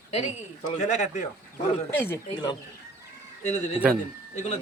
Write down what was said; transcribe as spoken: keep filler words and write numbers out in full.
এটা কি? খেলে খাইতে। এই যে দিলাম। এনে দিন, এনে দিন, এগুলো।